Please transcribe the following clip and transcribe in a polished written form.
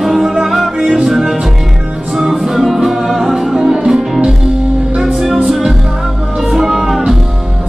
La vie, je ne dis ne souffle pas. Même si on se bat parfois.